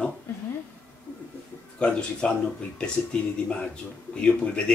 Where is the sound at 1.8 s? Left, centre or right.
Centre.